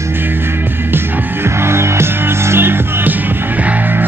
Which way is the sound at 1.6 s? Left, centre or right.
Right.